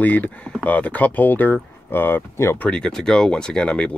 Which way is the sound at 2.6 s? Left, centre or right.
Centre.